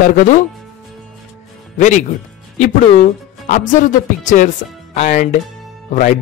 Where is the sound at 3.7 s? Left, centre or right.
Left.